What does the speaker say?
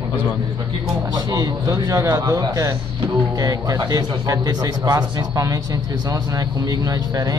Oswaldo? Acho que todo jogador quer ter seu espaço, principalmente entre os 11, né? Comigo não é diferente.